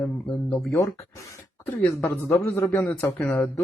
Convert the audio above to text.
Nowy Jork, który jest bardzo dobrze zrobiony, całkiem nawet.